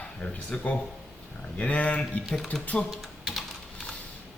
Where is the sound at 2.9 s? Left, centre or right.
Centre.